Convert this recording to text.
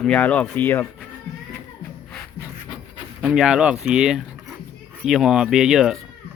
น้ำยาลอกสีครับ น้ำยาลอกสี ยี่ห้อเบเยอร์